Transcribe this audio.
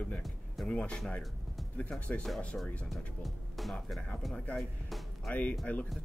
Dubnyk, and we want Schneider. Do the Canucks say, oh, sorry, he's untouchable? Not going to happen. Like I look at the